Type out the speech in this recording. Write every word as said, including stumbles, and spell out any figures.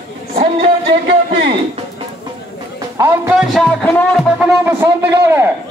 Sanjay JKP, Ankush Akhnoor, Bablu Basantgarh.